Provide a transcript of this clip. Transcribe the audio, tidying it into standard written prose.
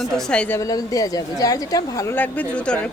তো size available দেওয়া যাবে। যার যেটা ভালো লাগবে দ্রুত অর্ডার।